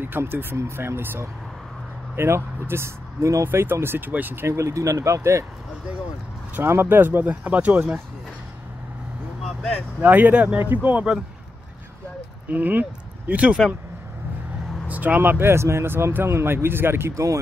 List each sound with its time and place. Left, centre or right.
0.2 s speech: right
4.5 s speech: right
6.7 s speech: right
9.9 s speech: right
12.4 s speech: right
14.9 s speech: right
17.1 s speech: right